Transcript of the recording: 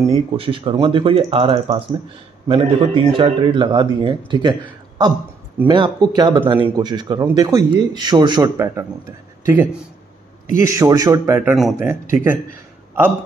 की कोशिश करूंगा। देखो ये आ रहा है पास में, मैंने देखो 3-4 ट्रेड लगा दिए हैं, ठीक है। अब मैं आपको क्या बताने की कोशिश कर रहा हूँ, देखो ये short short pattern होते हैं, ठीक है, ये short short pattern होते हैं, ठीक है। अब